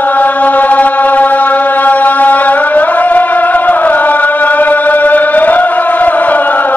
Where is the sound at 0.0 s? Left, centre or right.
Left.